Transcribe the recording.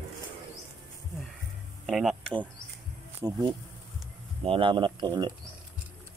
Trinak ko. Subo. Nalaman ako ulit.